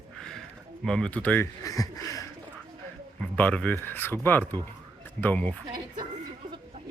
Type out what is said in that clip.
Mamy tutaj barwy z Hogwartu domów.